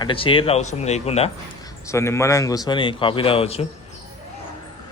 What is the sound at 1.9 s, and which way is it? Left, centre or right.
Speech, centre.